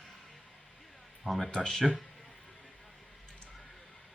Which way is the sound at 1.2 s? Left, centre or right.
Centre.